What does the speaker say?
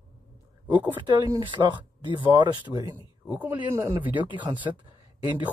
Hoekom vertel jy nie die slag die ware storie nie? Hoekom wil jy in 'n videoetjie gaan sit en die